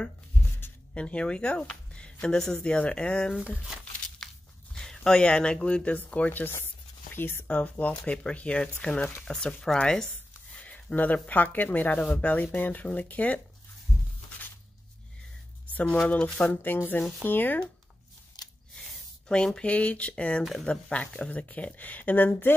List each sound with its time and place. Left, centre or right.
0.9 s speech: centre
4.7 s speech: centre; by 6.5 s left
6.5 s a sound: left
7.4 s speech: left
10.5 s a sound: centre
11.2 s speech: left
15.7 s speech: left
16.4 s speech: left
18.4 s a sound: left
18.8 s speech: centre; by 22.5 s left